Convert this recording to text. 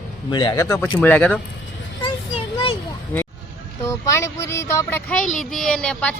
મળ્યા કે તો પછી મળ્યા કે તો. તો પાણીપુરી તો આપણે ખાઈ લીધી અને પાછા.